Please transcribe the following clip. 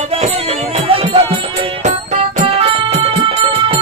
நினைத்ததுண்டு.